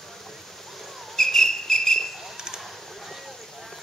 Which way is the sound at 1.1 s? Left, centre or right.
Centre.